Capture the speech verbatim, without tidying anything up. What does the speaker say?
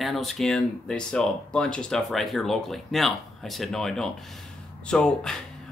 Nanoskin, they sell a bunch of stuff right here locally. Now, I said, no, I don't. So